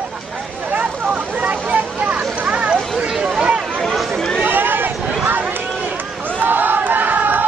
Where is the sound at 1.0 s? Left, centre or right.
Right.